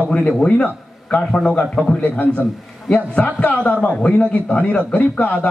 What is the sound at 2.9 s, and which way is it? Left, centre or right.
A man's voice, left.